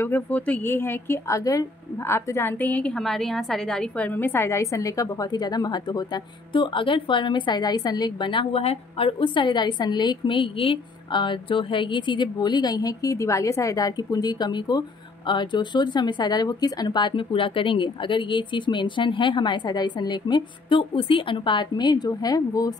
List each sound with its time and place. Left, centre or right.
0.0 s a woman's voice: left
1.4 s a woman's voice: left
2.0 s a woman's voice: left
2.6 s a woman's voice: centre
2.9 s a woman's voice: centre
4.1 s a woman's voice: left